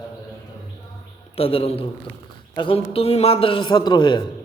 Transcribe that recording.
তাদের অন্তর্ভুক্ত। এখন তুমি মাদ্রাসা ছাত্র হয়ে।